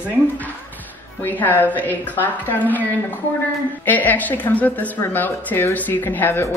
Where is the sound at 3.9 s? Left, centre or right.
Left.